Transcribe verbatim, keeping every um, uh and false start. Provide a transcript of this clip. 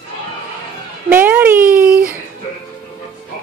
Maddie!